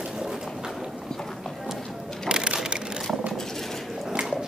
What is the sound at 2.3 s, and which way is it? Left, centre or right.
Crushing, right.